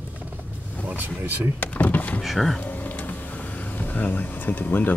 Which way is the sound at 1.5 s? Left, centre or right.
Left.